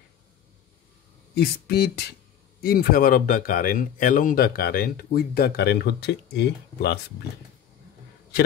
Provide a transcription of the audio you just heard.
Speed in favour of the current, along the current, with the current হচ্ছে এ plus B. সেটা।